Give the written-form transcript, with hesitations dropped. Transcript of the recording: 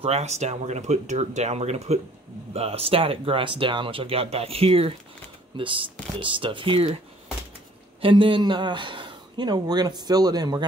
Grass down, we're going to put dirt down, we're going to put static grass down, which I've got back here, this stuff here, and then, you know, we're going to fill it in. We're